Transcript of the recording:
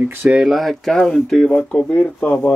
Miksi ei lähde käyntiin, vaikka on virtaa?